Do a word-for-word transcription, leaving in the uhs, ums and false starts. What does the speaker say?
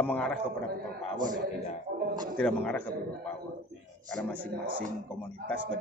Mengarah kepada people power ya, tidak, tidak mengarah ke people power. Karena masing-masing komunitas.